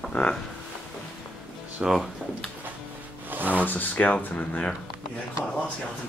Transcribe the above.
So, now there's a skeleton in there. Yeah, quite a lot of skeleton.